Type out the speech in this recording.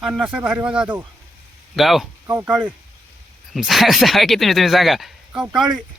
अण्णासाहेब हरिबा जाधव. गाव? कवटाळे. सांगा की तुम्ही सांगा. कवटाळे.